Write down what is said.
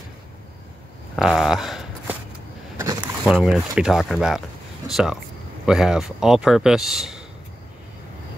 What I'm going to be talking about. So we have all-purpose.